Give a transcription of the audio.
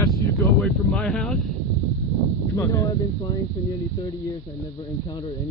Asked you to go away from my house. Come on, man. You know, I've been flying for nearly 30 years. I never encountered any.